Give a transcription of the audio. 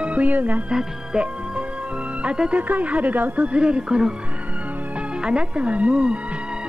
冬が去って暖かい春が訪れる頃、あなたはもう。